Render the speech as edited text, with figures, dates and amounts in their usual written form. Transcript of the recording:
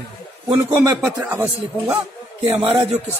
उनको मैं पत्र अवश्य लिखूंगा कि हमारा जो किसान।